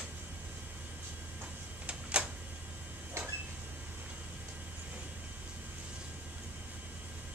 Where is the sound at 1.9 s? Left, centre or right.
Right.